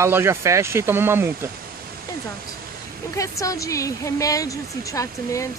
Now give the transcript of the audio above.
A loja fecha e toma uma multa. Exato. Em questão de remédios e tratamento,